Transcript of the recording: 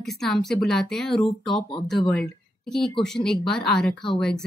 किस नाम से बुलाते हैं? Roof top of the world. ठीक है, ये क्वेश्चन एक बार आ रखा हुआ है।